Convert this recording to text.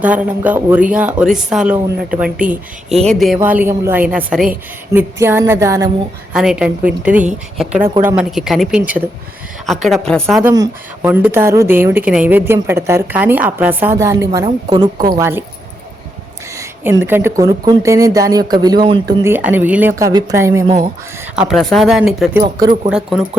సాధారణంగా ఒరిస్సాలో ఉన్నటువంటి ఏ దేవాలయంలో అయినా సరే నిత్యాన్నదానము అనేటటువంటిది ఎక్కడ కూడా మనకి కనిపించదు. అక్కడ ప్రసాదం వండుతారు, దేవుడికి నైవేద్యం పెడతారు, కానీ ఆ ప్రసాదాన్ని మనం కొనుక్కోవాలి. ఎందుకంటే కొనుక్కుంటేనే దాని యొక్క విలువ ఉంటుంది అని వీళ్ళ యొక్క అభిప్రాయం ఏమో. ఆ ప్రసాదాన్ని ప్రతి ఒక్కరూ కూడా కొనుక్కు.